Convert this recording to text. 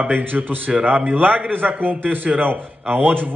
Bendito será, milagres acontecerão aonde